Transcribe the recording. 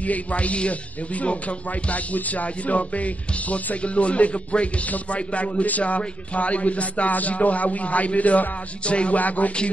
Right here, and we gonna come right back with y'all, you know what I mean? Gonna take a little liquor break and come right back with y'all. Party with the stars, you know how we hype it up. JY gonna keep.